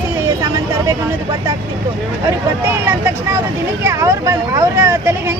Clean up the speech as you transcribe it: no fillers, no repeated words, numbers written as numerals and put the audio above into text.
ಸಾಮಾನು ತರಬೇಕು ಅನ್ನೋದು ಗೊತ್ತಾಗ್ತಿತ್ತು. ಅವ್ರಿಗೆ ಗೊತ್ತೇ ಇಲ್ಲ ಅಂದ ತಕ್ಷಣ ಅವರು ದಿನಕ್ಕೆ ಅವ್ರ ತಲೆಗೆ ಹೆಂಗೆ.